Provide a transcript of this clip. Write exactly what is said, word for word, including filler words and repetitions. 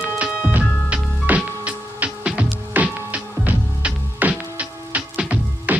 (no speech)